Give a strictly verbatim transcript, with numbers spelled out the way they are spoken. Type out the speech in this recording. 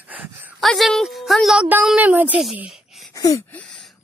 और जंग हम लॉकडाउन में मजे ले रहे।